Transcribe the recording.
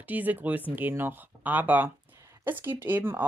Diese Größen gehen noch, aber es gibt eben